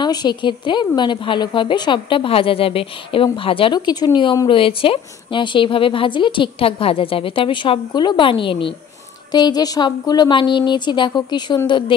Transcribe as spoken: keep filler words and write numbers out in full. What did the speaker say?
সেক্ষেত্রে মানে ভালোভাবে সবটা ভাজা যাবে এবং ভাজারও কিছু নিয়ম রয়েছে, সেইভাবে ভাজলে ঠিকঠাক ভাজা যাবে। তো আমি সবগুলো বানিয়ে নিই। তো এই যে সবগুলো বানিয়ে নিয়েছি, দেখো কি সুন্দর।